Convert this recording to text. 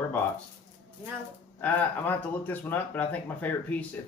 Box. No. I'm gonna have to look this one up, but I think my favorite piece, if